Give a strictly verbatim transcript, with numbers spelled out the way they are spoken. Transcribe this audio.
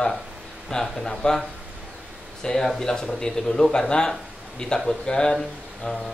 Nah, kenapa saya bilang seperti itu dulu? Karena ditakutkan eh,